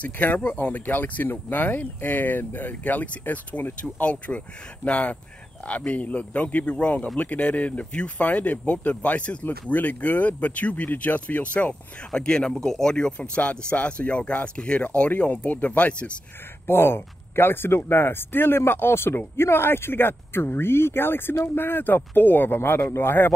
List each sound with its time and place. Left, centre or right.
0.0 s speech: left
12.1 s speech: centre
16.6 s speech: left